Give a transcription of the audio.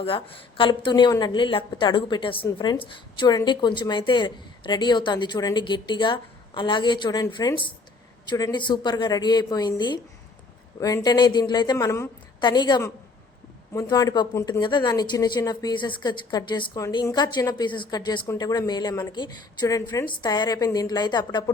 కలుపుతూనే ఉండండి, లేకపోతే అడుగు పెట్టేస్తుంది ఫ్రెండ్స్. చూడండి కొంచెం అయితే రెడీ అవుతుంది చూడండి గట్టిగా. అలాగే చూడండి ఫ్రెండ్స్, చూడండి సూపర్గా రెడీ అయిపోయింది. వెంటనే దీంట్లో అయితే మనం తనిగా ముంతమామిడి పప్పు ఉంటుంది కదా, దాన్ని చిన్న చిన్న పీసెస్ కట్ చేసుకోండి. ఇంకా చిన్న పీసెస్ కట్ చేసుకుంటే కూడా మేలే మనకి. చూడండి ఫ్రెండ్స్ తయారైపోయింది. దీంట్లో అయితే అప్పుడప్పుడు.